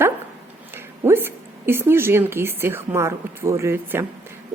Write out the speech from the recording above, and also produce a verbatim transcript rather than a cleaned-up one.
Так? Ось і сніжинки із цих хмар утворюються.